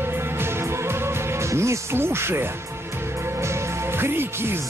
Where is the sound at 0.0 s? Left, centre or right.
Right.